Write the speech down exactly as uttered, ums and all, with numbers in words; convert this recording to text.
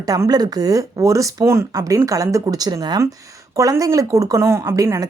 டம்ளருக்கு ஒரு ஸ்பூன் அப்படின்னு கலந்து குடிச்சிருங்க. குழந்தைங்களுக்கு கொடுக்கணும் அப்படின்னு நினச்சி.